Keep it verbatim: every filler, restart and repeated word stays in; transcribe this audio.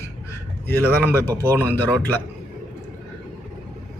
இதில் தான் நம்ம இப்போ போகணும், இந்த ரோட்டில்.